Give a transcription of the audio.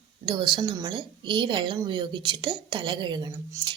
ദിവസം നമ്മൾ ഈ വെള്ളം ഉപയോഗിച്ചിട്ട് തല കഴുകണം.